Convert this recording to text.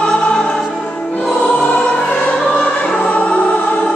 Lord, fill my heart.